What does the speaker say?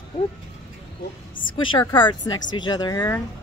Oop. Squish our carts next to each other here.